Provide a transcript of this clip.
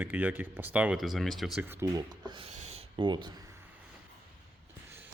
Як їх поставити замість оцих втулок. От.